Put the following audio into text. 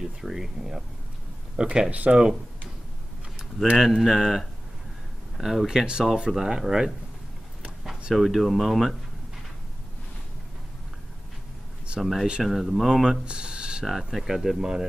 To 3, yep. Okay, so then we can't solve for that, right? So we do a moment, summation of the moments. I think I did mine.